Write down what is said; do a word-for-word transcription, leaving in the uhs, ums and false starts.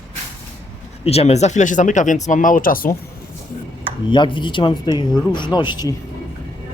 Idziemy. Za chwilę się zamyka, więc mam mało czasu. Jak widzicie, mamy tutaj różności.